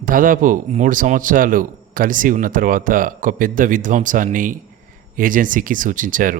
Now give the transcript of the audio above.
దాదాపు 3 సంవత్సరాలు కలిసి ఉన్న తర్వాత ఒక పెద్ద విధ్వంసాన్ని ఏజెన్సీకి సూచించారు.